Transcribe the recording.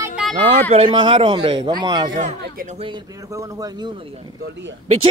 No, pero hay más aros, hombre. Vamos a hacer. El que no juegue en el primer juego no juega ni uno, digan, todo el día.